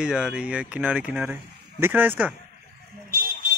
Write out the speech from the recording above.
जा रही है किनारे किनारे, दिख रहा है इसका।